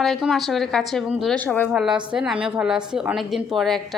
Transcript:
আলাইকুম, আশা করি কাছে এবং দূরে সবাই ভালো আছেন। আমিও ভালো আছি। অনেকদিন পরে একটা